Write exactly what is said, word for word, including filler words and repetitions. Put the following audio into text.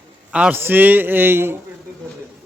আসছি এই।